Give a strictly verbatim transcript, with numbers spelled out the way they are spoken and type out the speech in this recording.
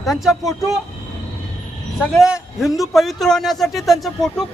त्यांचा फोटो, सगळे हिंदू पवित्र होण्यासाठी त्यांचे फोटो.